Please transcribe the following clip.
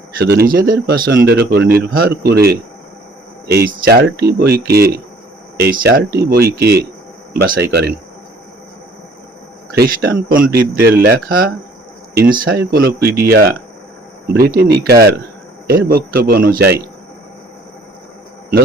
শুধু নিজেদের পছন্দের উপর নির্ভর করে এই চারটি বইকে বাছাই করেন। খ্রিস্টান পণ্ডিতদের লেখা ইনসাইক্লোপিডিয়া ব্রিটানিকার এর বক্তব্য অনুযায়ী।